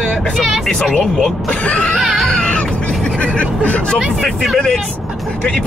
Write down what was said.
It's a long one. It's on for 50 minutes. Get your